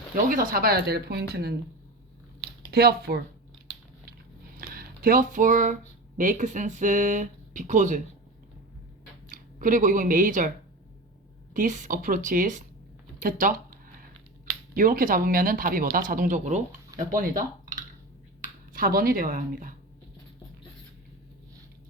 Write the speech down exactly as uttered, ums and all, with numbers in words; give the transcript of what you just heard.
여기서 잡아야 될 포인트는 therefore, therefore, make sense, because. 그리고 이거 major, this approaches. 됐죠? 이렇게 잡으면은 답이 뭐다? 자동적으로 몇 번이죠? 사 번이 되어야 합니다.